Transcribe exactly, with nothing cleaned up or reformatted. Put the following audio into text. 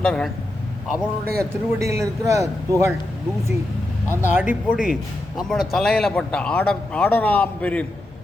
அவனுடைய திருவடியில் இருக்கிற துகள் தூசி அந்த அடிப்பொடி நம்மளோட தலையில் பட்ட ஆட ஆடனாம் பெரில்.